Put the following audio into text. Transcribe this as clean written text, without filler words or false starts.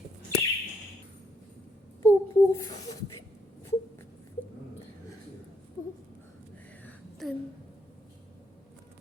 Pupu. Dan.